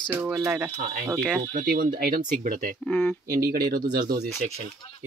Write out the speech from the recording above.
ಎಲ್ಲ ಇದೆ. ಆಂಟಿಕು ಪ್ರತಿ ಒಂದು ಐಟಮ್ ಸಿಗ್ಬಿಡುತ್ತೆ. ಅಂಡ್ ಈ ಕಡೆ ಇರೋದು ಜರ್ದೋಸಿ ಸೆಕ್ಷನ್.